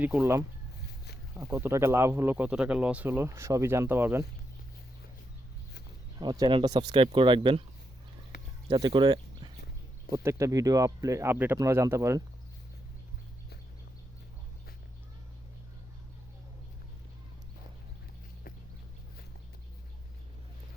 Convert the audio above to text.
করলাম, কত টাকা লাভ হলো, কত টাকা লস হলো, সবই জানতে পারবেন। আমার চ্যানেলটা সাবস্ক্রাইব করে রাখবেন, যাতে করে প্রত্যেকটা ভিডিও আপডেট আপনারা জানতে পারেন।